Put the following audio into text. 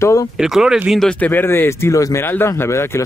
todo. El color es lindo, este verde estilo esmeralda, la verdad que lo